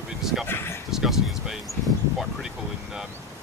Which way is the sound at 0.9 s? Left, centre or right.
Centre.